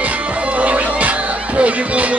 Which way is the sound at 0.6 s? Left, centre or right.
Right.